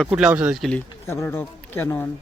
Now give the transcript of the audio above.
कुठल्या औषधाची केली? कॅब्रोटॉप, कॅनॉन.